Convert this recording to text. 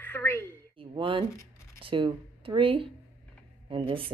3. 1, 2, 3. And this